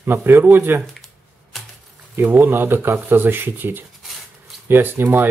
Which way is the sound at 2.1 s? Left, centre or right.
Right.